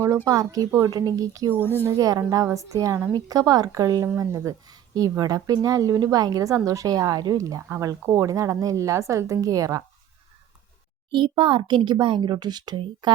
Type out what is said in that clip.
പാർക്കിൽ പോയിട്ടുണ്ടെങ്കിൽ ക്യൂ നിന്ന് കയറേണ്ട അവസ്ഥയാണ് മിക്ക പാർക്കുകളിലും വന്നത്. ഇവിടെ പിന്നെ അല്ലുവിന് ഭയങ്കര സന്തോഷമായി, ആരുമില്ല, അവൾക്ക് ഓടി നടന്ന് എല്ലാ സ്ഥലത്തും കയറാം. ഈ പാർക്ക് എനിക്ക് ഭയങ്കരമായിട്ട് ഇഷ്ടമായി.